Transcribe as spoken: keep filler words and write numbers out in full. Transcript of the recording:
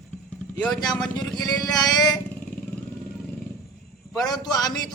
योजना मंजूर केलेली आहे, परंतु आम्ही.